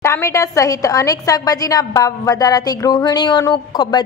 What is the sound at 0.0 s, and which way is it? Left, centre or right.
A woman's voice, centre.